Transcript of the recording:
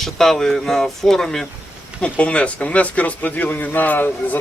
Читали на форумі, ну, по внескам. Внески розподілені на